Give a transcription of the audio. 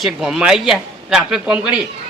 છે ગામમાં આવી ગયા એટલે આપણે કોમ કરીએ.